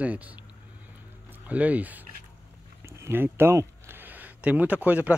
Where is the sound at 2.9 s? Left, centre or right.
Right.